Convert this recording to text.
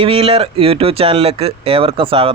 Wheeler YouTube ചാനലിലേക്ക് ഏവർക്കും സ്വാഗതം.